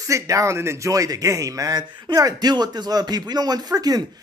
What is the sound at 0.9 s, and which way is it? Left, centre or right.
Speech, right.